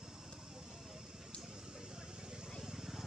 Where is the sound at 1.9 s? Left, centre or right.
Right.